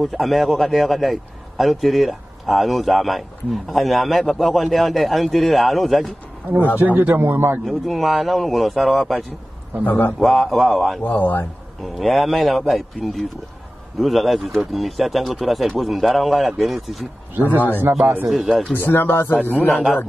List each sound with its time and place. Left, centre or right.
0.0 s a man's voice: centre
6.8 s a man's voice: right
7.6 s a man's voice: centre
9.8 s speech: left
10.1 s a man's voice: centre
11.0 s speech: left
11.8 s a man's voice: centre
17.6 s speech: left
18.2 s a man's voice: centre
18.9 s speech: left
19.7 s a man's voice: centre